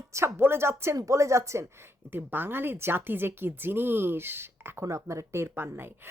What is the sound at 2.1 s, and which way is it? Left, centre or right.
A woman's voice, right.